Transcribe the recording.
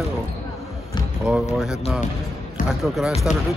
Og hérna ætla okkur aðeins stærri hluti.